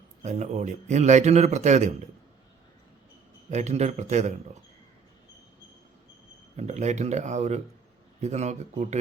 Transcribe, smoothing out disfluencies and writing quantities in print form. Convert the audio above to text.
അതിന് വോളിയം. ഈ ലൈറ്റിന്റെ ഒരു പ്രത്യേകതയുണ്ട്. ലൈറ്റിന്റെ ഒരു പ്രത്യേകത കണ്ടോ? ലൈറ്റിന്റെ ആ ഒരു ഇത് നമുക്ക് കൂട്ടുകയും.